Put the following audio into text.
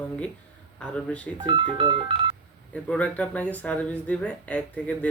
আরও বেশি তৃপ্তি পাবে। এই প্রোডাক্টটা আপনাকে সার্ভিস দিবে 1 থেকে 1.5।